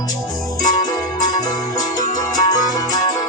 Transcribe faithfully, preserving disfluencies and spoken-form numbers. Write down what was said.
(no speech)